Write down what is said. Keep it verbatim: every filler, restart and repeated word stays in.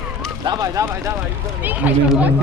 Dawaj, dawaj, dawaj.